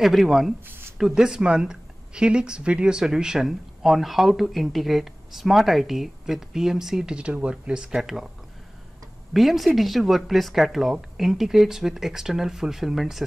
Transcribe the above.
Everyone to this month Helix video solution on how to integrate SmartIT with BMC Digital Workplace Catalog. BMC Digital Workplace Catalog integrates with external fulfillment